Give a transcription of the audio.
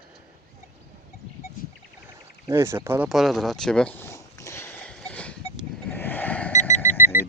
Neyse, para paradır Hatice ben.